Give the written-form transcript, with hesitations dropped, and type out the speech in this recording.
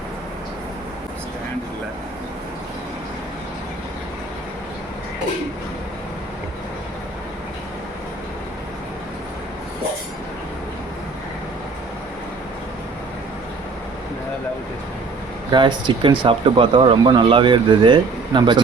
Stand இல்லை. Guys, chicken சாப்பிட்டு பார்த்தோம், ரொம்ப நல்லாவே இருந்தது. நம்ம.